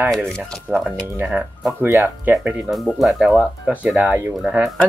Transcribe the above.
เลยนะครับสำหรับอันนี้นะฮะก็คืออยากแกะไปติดโน้ตบุ๊กแหละแต่ว่าก็เสียดายอยู่นะฮะอัน